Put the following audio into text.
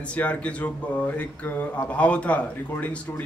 NCR के जो एक अभाव था रिकॉर्डिंग स्टूडियो।